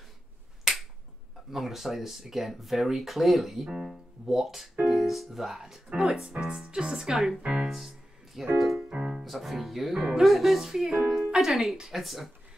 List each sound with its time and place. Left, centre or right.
0.7 s finger snapping: centre
1.5 s speech: centre
6.3 s speech: centre
8.5 s music: centre
8.8 s speech: right
9.2 s speech: centre